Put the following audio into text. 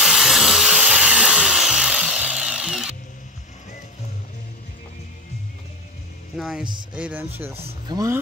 Nice, 8 inches. Come on.